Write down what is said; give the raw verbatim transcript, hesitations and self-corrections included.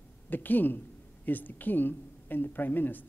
The king is the king and the prime minister.